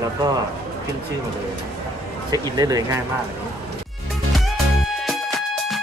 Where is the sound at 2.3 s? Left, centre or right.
Centre.